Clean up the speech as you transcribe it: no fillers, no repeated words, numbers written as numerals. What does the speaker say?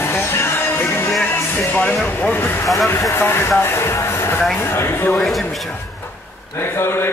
लेकिन ये इस बारे में और कुछ ज़्यादा विशेषताओं के साथ बताएंगे योगेश जी मिश्रा।